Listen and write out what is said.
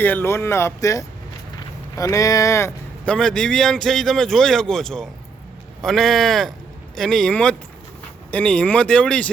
એ લોનના હપ્તે. અને તમે દિવ્યાંગ છે એ તમે જોઈ શકો છો અને એની હિંમત એવડી છે.